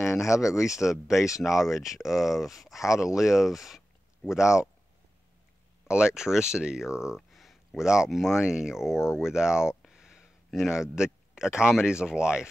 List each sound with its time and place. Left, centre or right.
0.0 s speech: left
0.7 s speech: centre
5.9 s speech: centre
6.9 s speech: left
7.2 s a sound: centre
7.7 s speech: centre
8.9 s speech: left
9.2 s speech: centre